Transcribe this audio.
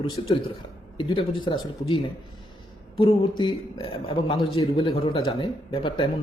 পুরুষের চরিত্র খারাপ। এই দুইটা পুঁজি ছাড়া আসলে পুঁজিই নেই। পূর্ববর্তী এবং মানুষ যে রুবেলের ঘটনাটা জানে, ব্যাপারটা এমন।